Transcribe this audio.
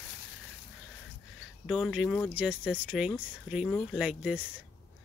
Don't remove just the strings, remove like this.